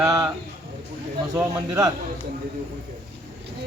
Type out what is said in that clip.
या म्हसोबा मंदिरात.